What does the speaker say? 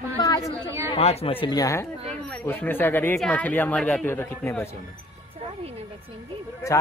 5 मछलियां हैं, उसमें से अगर एक मछलियां मर जाती है तो कितने बचेंगे? चार ही ना बचेंगी।